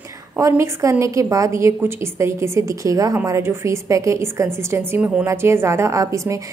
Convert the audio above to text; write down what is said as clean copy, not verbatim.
और मिक्स करने के बाद ये कुछ इस तरीके से दिखेगा। हमारा जो फेस पैक है इस कंसिस्टेंसी में होना चाहिए। ज़्यादा आप इसमें